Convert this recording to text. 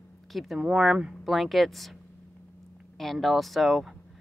Keep them warm, blankets, and also